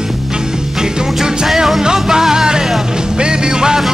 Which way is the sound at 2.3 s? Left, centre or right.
Right.